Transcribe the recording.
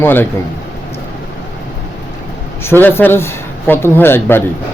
আলাইকুম। স্বৈরাচারের পতন হয় একবারই।